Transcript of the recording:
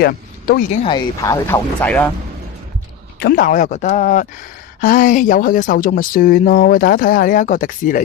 啊，都已經係爬去頭咁滯啦。咁但係我又覺得，唉，有佢嘅受眾咪算咯。喂，大家睇下呢一個迪士尼。